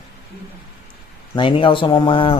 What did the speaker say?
Nah, ini kalau semua.